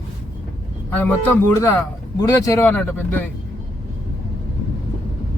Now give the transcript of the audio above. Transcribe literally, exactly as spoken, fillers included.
అది మొత్తం బురద బురద చెరువు అన్నట్టు పెద్దది.